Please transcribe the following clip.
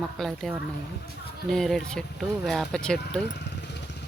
మొక్కలు అయితే ఉన్నాయి. నేరేడు చెట్టు, వేప చెట్టు.